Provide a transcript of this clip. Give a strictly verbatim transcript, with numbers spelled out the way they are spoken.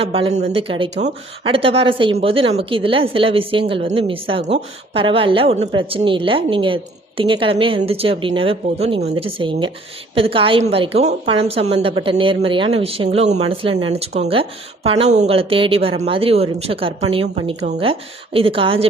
பலன் வந்து கிடைக்கும். அடுத்த வாரம் செய்யும்போது நமக்கு இதில் சில விஷயங்கள் வந்து மிஸ் ஆகும். பரவாயில்ல, ஒன்றும் பிரச்சனை இல்லை. நீங்கள் திங்கக்கிழமையாக இருந்துச்சு அப்படின்னாவே போதும், நீங்கள் வந்துட்டு செய்யுங்க. இப்போ இது காயும் வரைக்கும் பணம் சம்மந்தப்பட்ட நேர்மறையான விஷயங்களும் உங்கள் மனசில் நினச்சிக்கோங்க. பணம் உங்களை தேடி வர மாதிரி ஒரு நிமிஷம் கற்பனையும் பண்ணிக்கோங்க. இது காஞ்ச.